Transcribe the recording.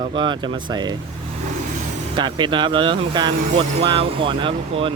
เราก็จะมาใส่ กากเพชรนะครับ เราจะทำการบดวาล์วก่อนนะครับทุกคน